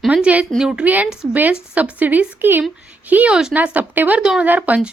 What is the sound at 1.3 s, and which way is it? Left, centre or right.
A woman's voice, right.